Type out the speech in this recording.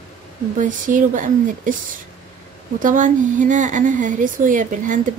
وبشيله بقى من القشر. وطبعا هنا أنا ههرسه يا بال hand.